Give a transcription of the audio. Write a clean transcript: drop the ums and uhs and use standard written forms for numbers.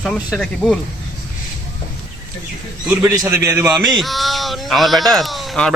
সমস্যাটা কি বল? তোর বেটির সাথে বিয়ে দেবো আমি? আমার বেটার।